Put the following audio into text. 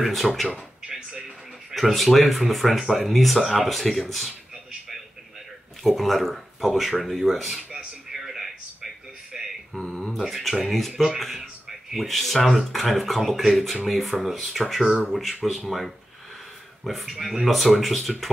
In Sokcho. Translated from the French by Anissa Abbas Higgins. Open Letter, publisher in the US. That's a Chinese book, which sounded kind of complicated to me from the structure, which was my not so interested.